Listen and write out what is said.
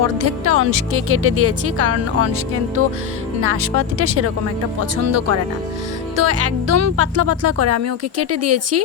অর্ধেকটা অংশকে কেটে দিয়েছি, কারণ অংশ কিন্তু নাশপাতিটা সেরকম একটা পছন্দ করে না। তো একদম পাতলা পাতলা করে আমি ওকে কেটে দিয়েছি।